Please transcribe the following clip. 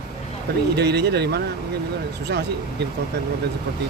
Tapi ide-idenya dari mana? Mungkin susah nggak sih bikin konten-konten seperti